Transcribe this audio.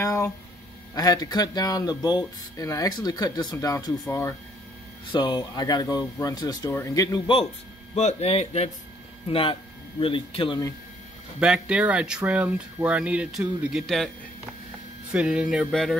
Now I had to cut down the bolts, and I actually cut this one down too far, so I gotta go run to the store and get new bolts. But hey, that's not really killing me. Back there I trimmed where I needed to get that fitted in there better.